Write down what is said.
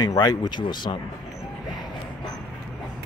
Ain't right with you or something.